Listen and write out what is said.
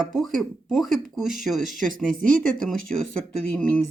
Похибку, що щось не зійде, тому що сортові, мені.